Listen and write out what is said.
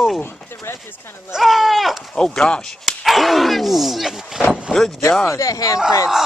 The ref is kind of like. Oh gosh. Ooh. Good God. The handprints.